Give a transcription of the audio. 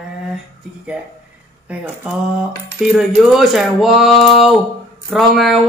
Iki kayak tok. Piro yo 1000, 2000.